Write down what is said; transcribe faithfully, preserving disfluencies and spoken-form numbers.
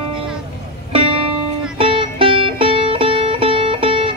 (no speech)